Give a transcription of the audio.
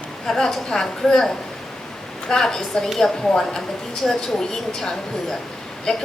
พระราชทานเครื่อง ราชอิสริยาภรณ์อันเป็นที่เชิดชูยิ่งช้างเผือกและ